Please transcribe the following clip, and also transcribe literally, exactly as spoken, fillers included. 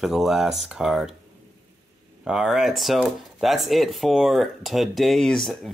For the last card. All right, so that's it for today's